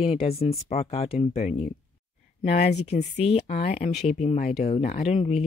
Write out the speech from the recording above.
And it doesn't spark out and burn you. Now, as you can see, I am shaping my dough. Now, I don't really